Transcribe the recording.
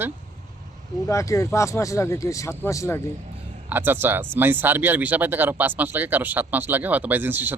ওটা কে 5 মাস লাগে, কে 7 মাস লাগে। আচ্ছা আচ্ছা, মানে সার্বিয়ার ভিসা পাইতে কারো 5 মাস লাগে, কারো 7 মাস লাগে, হয়তো বা এজেন্সির সাথে।